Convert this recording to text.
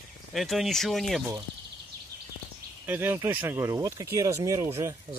Этого ничего не было. Это я вам точно говорю. Вот какие размеры уже.